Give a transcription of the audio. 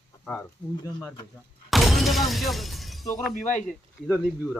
સારું. ઊંઘ માર ભેગા. છોકરો બીવાય છે. એ તો નહીં બીવરા.